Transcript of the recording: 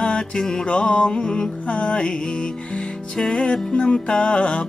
จึงร้องไห้ เช็ดน้ำตา